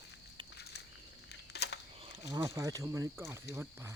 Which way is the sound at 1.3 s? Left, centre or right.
Left.